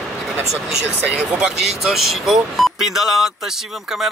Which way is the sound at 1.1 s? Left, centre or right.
Centre.